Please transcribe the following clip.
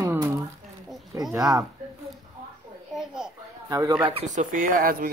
Good job. Now we go back to Sophia as we